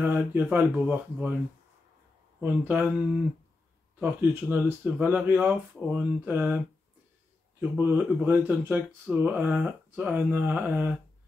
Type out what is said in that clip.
Die halt Wale beobachten wollen. Und dann taucht die Journalistin Valerie auf und die überredet dann Jack zu einer